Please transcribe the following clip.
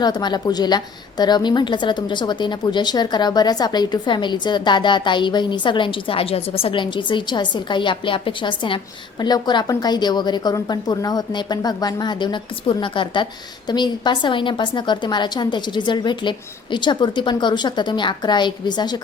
होतं मला पूजेला. तर मी म्हटलं चला तुमच्यासोबत ना पूजा शेअर करावं. बऱ्याच आपल्या यूट्यूब फॅमिलीचं, दादा, ताई, वहिनी सगळ्यांचीच, आजी आजोबा सगळ्यांचीच इच्छा असेल, काही आपली अपेक्षा असते ना, पण लवकर आपण काही देव वगैरे करून पण पूर्ण होत नाही, पण भगवान महादेव नक्कीच पूर्ण करतात. तर मी 5-6 महिन्यांपासून करते, मला छान त्याचे रिझल्ट भेटले. इच्छापूर्ती पण करू शकता तुम्ही 11, 21 असे.